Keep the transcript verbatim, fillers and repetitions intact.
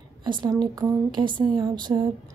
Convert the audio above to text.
अस्सलाम वालेकुम, कैसे हैं आप सब?